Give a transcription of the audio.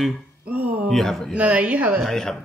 Oh. You have it. No, you have it. No, you haven't.